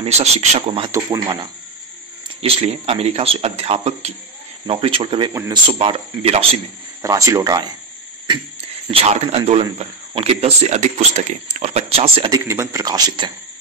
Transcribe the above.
हमेशा शिक्षा को महत्वपूर्ण माना, इसलिए अमेरिका से अध्यापक की नौकरी छोड़कर वे 1982 में रांची लौट आए। झारखंड आंदोलन पर उनके 10 से अधिक पुस्तकें और 50 से अधिक निबंध प्रकाशित हैं।